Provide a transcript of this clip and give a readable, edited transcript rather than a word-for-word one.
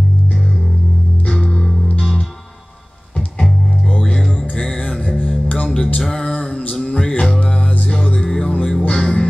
Or you can come to terms and realize you're the only one.